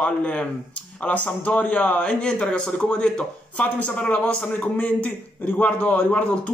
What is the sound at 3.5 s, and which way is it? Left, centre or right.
A man's voice, left.